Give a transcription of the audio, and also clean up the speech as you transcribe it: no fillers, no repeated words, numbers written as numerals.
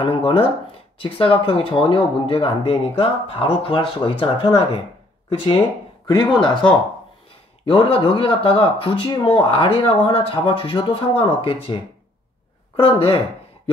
거는 직사각형이 전혀 문제가 안 되니까 바로 구할 수가 있잖아, 편하게. 그치? 그리고 나서 여기를 갖다가 굳이 뭐 R이라고 하나 잡아주셔도 상관없겠지. 그런데.